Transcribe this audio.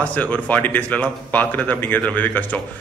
Last ஒரு 40 டேஸ்லலாம் பார்க்குறது அப்படிங்கிறது ரொம்பவே கஷ்டம்.